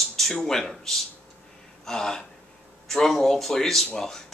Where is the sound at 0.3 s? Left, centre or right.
Centre.